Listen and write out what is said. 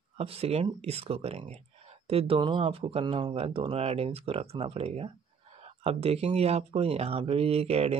अब सेकेंड इसको करेंगे। तो ये दोनों आपको करना होगा, दोनों एड-इन्स को रखना पड़ेगा। अब देखेंगे आपको यहाँ पे भी एक एड।